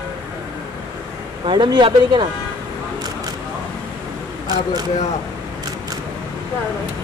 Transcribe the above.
Madam जी यहाँ पे देखिए ना। आग लग गया।